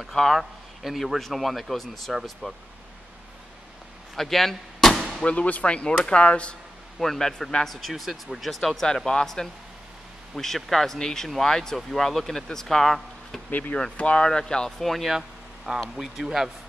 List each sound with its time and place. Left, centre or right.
0.1 s a man's voice: centre
4.1 s door: centre
5.2 s speech: left
7.0 s a man's voice: centre
8.8 s speech: centre
13.5 s speech: left
13.9 s speech: left
14.8 s a man's voice: centre
15.0 s a sound: centre
15.8 s a man's voice: centre